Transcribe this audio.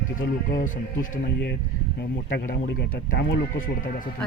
तिथं लोक संतुष्ट नाही आहेत, मोठ्या घडामोडी करतात, त्यामुळे लोक सोडतायत असं.